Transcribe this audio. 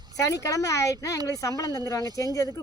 சனிக்கிழமை ஆயிட்டுனா எங்களுக்கு சம்பளம் தந்துடுவாங்க செஞ்சதுக்கு.